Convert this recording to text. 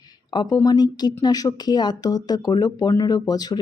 অপমানে কীটনাশক খেয়ে আত্মহত্যা করল 15 বছরের।